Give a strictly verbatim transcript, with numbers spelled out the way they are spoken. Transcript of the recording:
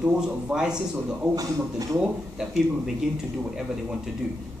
Doors of vices or the opening of the door that people begin to do whatever they want to do.